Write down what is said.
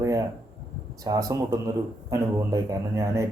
പറയുക, ശ്വാസം മുട്ടുന്നൊരു അനുഭവം ഉണ്ടായി. കാരണം ഞാൻ.